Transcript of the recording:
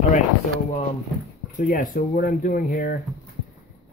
All right, so what I'm doing here,